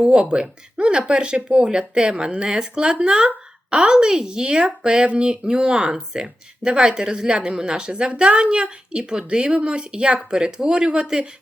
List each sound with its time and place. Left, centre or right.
0.0 s speech: right
11.0 s speech: centre